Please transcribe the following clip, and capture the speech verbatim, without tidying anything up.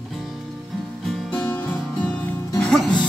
(no speech)